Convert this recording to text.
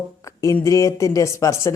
ഇന്ദ്രിയത്തിന്റെ സ്പർശന.